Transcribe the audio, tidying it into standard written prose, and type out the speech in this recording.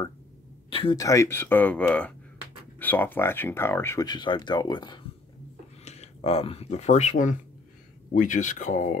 Two types of soft latching power switches I've dealt with. The first one we just call